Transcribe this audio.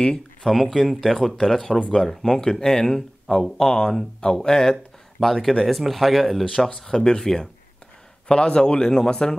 فممكن تاخد ثلاث حروف جر، ممكن in أو on أو at، بعد كده اسم الحاجة اللي الشخص خبير فيها. فلو عايز أقول انه مثلا.